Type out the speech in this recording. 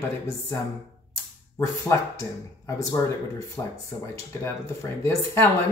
But it was reflecting. I was worried it would reflect, so I took it out of the frame. There's Helen.